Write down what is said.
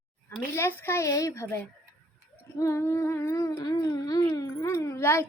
আমি লেস খাই এইভাবে। লাইক।